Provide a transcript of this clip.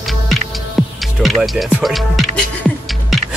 Strobe light dance party.